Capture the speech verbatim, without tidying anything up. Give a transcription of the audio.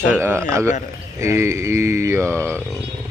Sir, अगर ये।